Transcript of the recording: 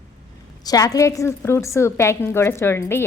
Chocolates, fruits packing కూడా చూడండి.